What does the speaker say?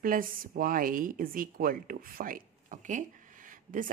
plus y is equal to 5. Okay, this